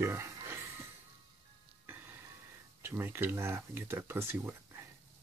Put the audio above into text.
Here. To make her laugh and get that pussy wet.